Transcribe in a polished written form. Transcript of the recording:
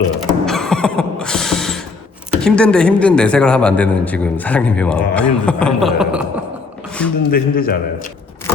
힘든데 힘든 내색을 하면 안 되는 지금 사장님의 마음. 아, 안 힘들어요. 힘든데 힘들지 않아요.